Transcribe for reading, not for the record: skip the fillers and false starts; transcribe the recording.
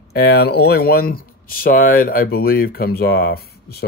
And only one side, I believe, comes off. So